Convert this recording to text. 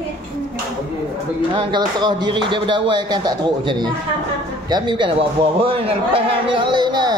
Ha, kalau serah diri daripada awal kan tak teruk macam ni. Kami bukan nak buat apa-apa, nak lepas hang bilang lain lah.